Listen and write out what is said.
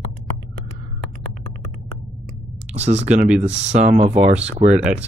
This is going to be the sum of r squared x.